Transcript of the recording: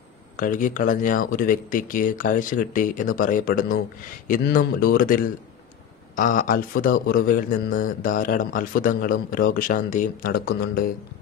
കഴുകിക്കളഞ്ഞ ഒരു വ്യക്തിക്ക് കാഴ്ച കിട്ടി എന്ന് പറയപ്പെടുന്നു. ഇന്നും ലൂർദിൽ ആ അത്ഭുത ഉറവയിൽ നിന്ന് ധാരാളം അത്ഭുതങ്ങളും രോഗശാന്തിയും നടക്കുന്നുണ്ട്.